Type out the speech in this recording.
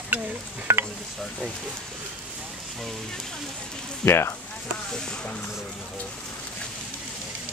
If you wanted to start Thank you. Slowly. Yeah. Find the middle of your hole.